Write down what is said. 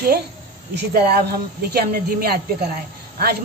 इसी तरह अब हम देखिए हमने धीमी आंच पे करा है। आँच।